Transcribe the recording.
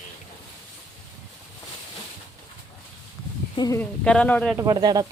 ಕರ ನೋಡ್ರಿ ಎಟ್ಟು ಬಡ್ದಾಡತ್ತ.